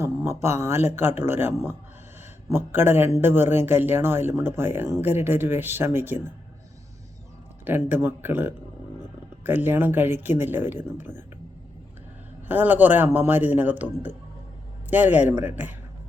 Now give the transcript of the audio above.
അമ്മ പാലക്കാട്ടുള്ളൊരമ്മ മക്കളുടെ രണ്ട് പേരുടെയും കല്യാണം ആയാലും കൊണ്ട് ഭയങ്കരമായിട്ടൊരു വിഷമിക്കുന്നു. രണ്ട് മക്കൾ കല്യാണം കഴിക്കുന്നില്ല അവരെന്നും പറഞ്ഞിട്ട്. അങ്ങനെയുള്ള കുറേ അമ്മമാർ ഇതിനകത്തുണ്ട്. ഞാനൊരു കാര്യം പറയട്ടെ.